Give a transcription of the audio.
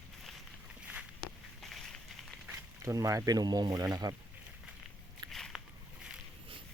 ต้นไม้เป็นอุโมงค์หมดแล้วนะครับ